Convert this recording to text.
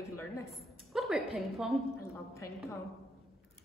We can learn this. What about ping pong? I love ping pong.